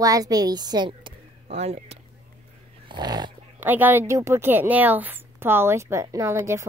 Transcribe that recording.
Raspberry scent on it. I got a duplicate nail polish, but not a different.